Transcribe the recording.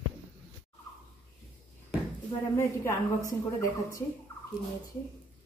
এবার আমরা এটিকে আনবক্সিং করে দেখাচ্ছি কি নিয়েছি।